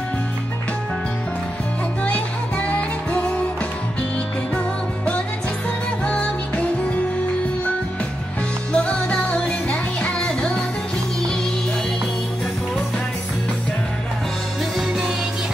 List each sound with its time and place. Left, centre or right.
2.0 s music: left
6.0 s music: left
8.7 s music: left